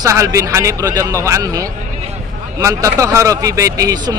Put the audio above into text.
Sahal bin Hanif radhiyallahu anhu, man tatahhara fi baitihi.